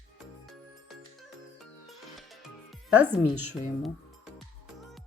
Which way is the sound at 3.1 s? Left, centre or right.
Left.